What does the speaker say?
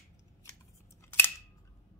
(no speech)